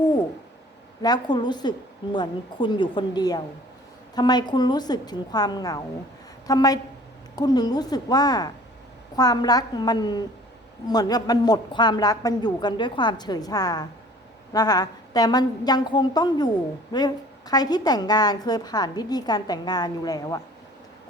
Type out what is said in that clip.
แล้วคุณรู้สึกเหมือนคุณอยู่คนเดียว ทำไมคุณรู้สึกถึงความเหงา ทำไม คุณถึงรู้สึกว่า ความรักมัน เหมือนกับมันหมดความรักมันอยู่กันด้วยความเฉยชา นะคะ แต่มันยังคงต้องอยู่ด้วยใครที่แต่งงานเคยผ่านพิธีการแต่งงานอยู่แล้วอะ